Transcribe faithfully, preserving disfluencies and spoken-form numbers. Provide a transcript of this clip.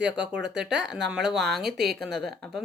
ഒക്കെ കൊടുത്തിട്ട് നമ്മൾ വാങ്ങി തേക്കുന്നത്. അപ്പം.